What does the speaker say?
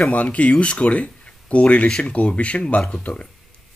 মানকে ইউজ করে correlation coefficient বার করতে হবে।